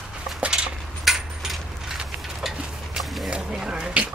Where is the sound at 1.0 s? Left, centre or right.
Centre.